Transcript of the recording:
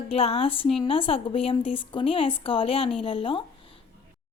Glass నిండా సగ్గుబియ్యం తీసుకుని వేసుకోవాలి ఆ నీళ్ళల్లో.